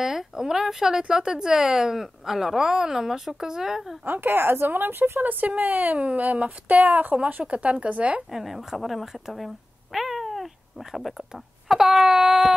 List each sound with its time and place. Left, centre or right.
0.0 s speech: centre
4.0 s a woman's voice: right
5.2 s speech: right
7.7 s speech: right
8.3 s speech: centre
9.9 s cat: centre
11.7 s speech: centre